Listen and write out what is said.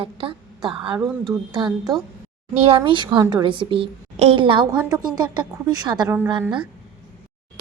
একটা দারুণ দুর্দান্ত নিরামিষ ঘন্ট রেসিপি। এই লাউ ঘন্ট কিন্তু একটা খুবই সাধারণ রান্না।